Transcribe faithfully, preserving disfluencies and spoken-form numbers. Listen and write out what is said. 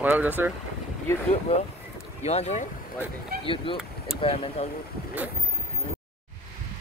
What up, sir? Youth group, bro. You want to join? What? Youth group, environmental group. Yeah.